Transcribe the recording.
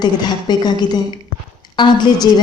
ತೆಗೆದುಹಾಕಬೇಕಾಗಿದೆ. ಆಗಲೇ ಜೀವನ.